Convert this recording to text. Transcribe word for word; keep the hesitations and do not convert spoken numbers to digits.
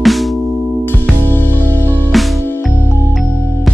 (no speech)